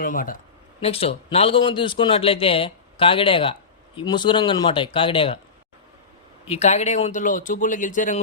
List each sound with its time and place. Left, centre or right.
0.0 s a man's voice: left
6.5 s a man's voice: left